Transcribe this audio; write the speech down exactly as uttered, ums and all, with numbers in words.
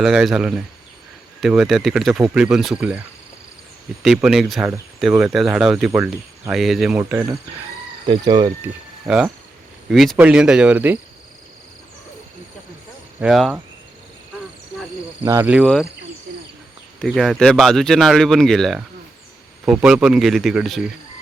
काय झालं नाही. ते बघा, त्या तिकडच्या फोपळी पण सुकल्या. ते पण एक झाड, ते बघा, त्या झाडावरती पडली. हा, हे जे मोठं आहे ना त्याच्यावरती. हा, वीज पडली ना त्याच्यावरती, या नारलीवर. ते काय, त्या बाजूच्या नारळी पण गेल्या, फोपळ पण गेली तिकडची.